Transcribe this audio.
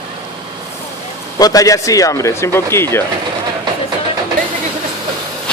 Bótalle así, hombre, sin boquilla.